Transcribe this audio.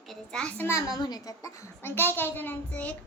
करायचं असं मामा म्हणत होता. पण काही काही जणांचं एक.